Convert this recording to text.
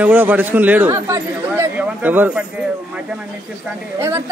కూడా పట్టించుకుని లేడు. ఎవరు?